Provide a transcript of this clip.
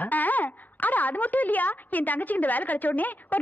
அட அது மட்டும் இல்லையா, என் தங்கச்சிக்கு இந்த வேலை கிடைச்ச உடனே ஒரு